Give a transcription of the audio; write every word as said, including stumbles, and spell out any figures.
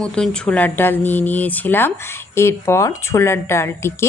মতন ছোলার ডাল নিয়ে নিয়েছিলাম। এরপর ছোলার ডালটিকে।